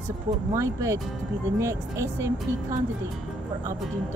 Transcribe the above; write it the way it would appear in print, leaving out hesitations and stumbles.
Support my bid to be the next SNP candidate for Aberdeen.